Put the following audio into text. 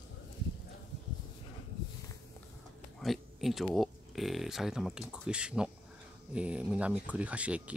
はい、以上、埼玉県久喜市の、南栗橋駅。